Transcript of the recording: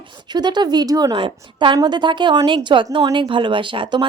শুধু একটা ভিডিও নয়, তার মধ্যে থাকে অনেক যত্ন, অনেক ভালোবাসা। তোমার।